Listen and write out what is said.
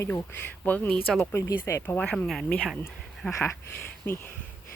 ดู work นี้จะรกเป็นพิเศษเพราะว่าทำงานไม่ทันนะคะ นี่